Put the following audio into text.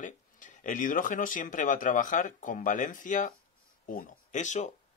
El hidrógeno siempre va a trabajar con valencia 1. Eso